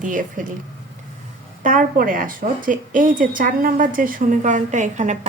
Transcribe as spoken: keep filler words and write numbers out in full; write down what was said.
দিয়ে ফেলি। তারপরে আসো যে এই যে চার নাম্বার যে সমীকরণটা এখানে।